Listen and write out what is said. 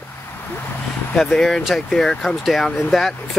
Have the air intake there, it comes down, and that